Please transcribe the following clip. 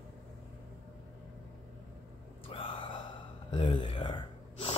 There they are.